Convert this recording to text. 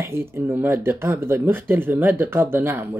ناحية انه مادة قابضة مختلفة، مادة قابضة نعم.